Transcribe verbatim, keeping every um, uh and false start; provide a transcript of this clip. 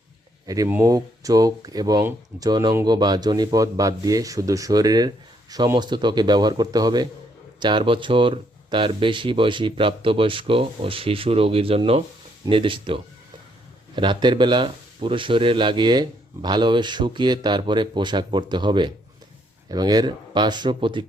এটি মুখ, চোখ এবং যৌনাঙ্গ বা যোনিপথ বাদ দিয়ে শুধু শরীরের সমস্ত ত্বকে ব্যবহার করতে হবে। চার বছর তার বেশি বয়সী প্রাপ্তবয়স্ক ও শিশু রোগীর জন্য নির্দেশিত। রাতের বেলা পুরো শরীরে লাগিয়ে ভালোভাবে শুকিয়ে তারপরে পোশাক পরতে হবে এবং এর পার্শ্ব প্রতিক্রিয়া।